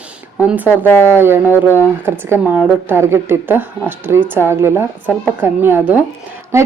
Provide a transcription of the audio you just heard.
1700 ಕರ್ಚಿಕಾಯಿ ಮಾಡೋ ಟಾರ್ಗೆಟ್ ಇತ್ತು, ಅಷ್ಟು ರೀಚ್ ಆಗಲಿಲ್ಲ, ಸ್ವಲ್ಪ ಕಮ್ಮಿ ಅದು.